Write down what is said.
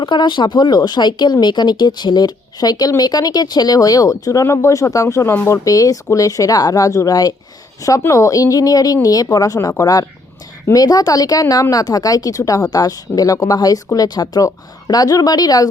কাড়া সাফল্য সাইকেল মেকানিকের ছেলের। সাইকেল মেকানিকের ছেলে হয়েও 94% নম্বর পেয়ে স্কুলের সেরা রাজু রায়। স্বপ্ন ইঞ্জিনিয়ারিং নিয়ে পড়াশোনা করার। মেধা তালিকায় নাম না থাকায় কিছুটা হতাশ বেলাকোবা হাই স্কুলের ছাত্র রাজুর বাড়ি।